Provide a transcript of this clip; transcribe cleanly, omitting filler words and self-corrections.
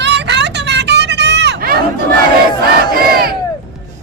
भाऊ, तुम आगे बढ़ो, हम तुम्हारे साथ हैं.